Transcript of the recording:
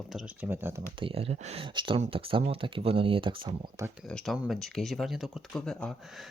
Powtarzać nie będę na temat tej ery. Sztorm tak samo, tak i Wodolije tak samo, tak? Sztorm będzie kiedyś wariant okładkowy, a